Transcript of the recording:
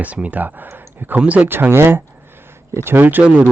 습니다. 검색창에 절전으로.